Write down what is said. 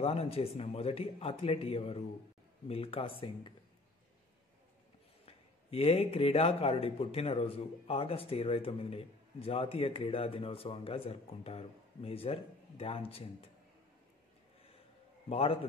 ప్రదానం చేసిన మొదటి అథ్లెట్ ఎవరు? మిల్కా సింగ్. ఏ క్రీడాకారుడి పుట్టినరోజు ఆగస్టు 29ని జాతీయ క్రీడా దినోత్సవంగా జరుపుకుంటారు? మేజర్ ధ్యాన్ చంద్. భారత